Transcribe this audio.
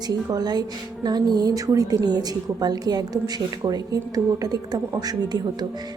গলায় না নিয়ে ঝুড়িতে নিয়েছি গোপালকে একদম সেট করে, কিন্তু ওটা দেখতাম অসুবিধে হতো।